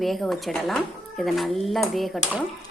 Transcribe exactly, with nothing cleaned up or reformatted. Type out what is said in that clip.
வேக வச்சிடலாம். இதை நல்லா வேகட்டும்.